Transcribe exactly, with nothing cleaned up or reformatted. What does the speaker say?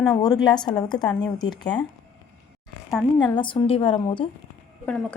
நான் ஒரு கிளாஸ் அளவுக்கு தண்ணி ஊற்றிருக்கேன். தண்ணி நல்லா சுண்டி வரும்போது இப்போ நம்ம.